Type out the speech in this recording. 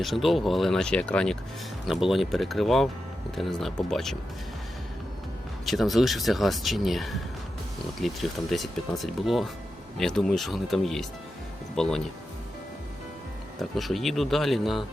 Довго, але наче я кранік на балоні перекривав. От я не знаю, побачимо, чи там залишився газ, чи ні. От літрів там 10-15 було. Я думаю, що вони там є в балоні. Так, ну що, їду далі на.